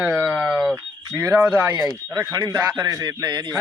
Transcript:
બીવરાવો તો આઈ આઈ. અરે ખણી દાંત કરે છે એટલે એની.